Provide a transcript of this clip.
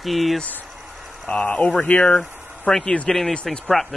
Over here, Frankie is getting these things prepped.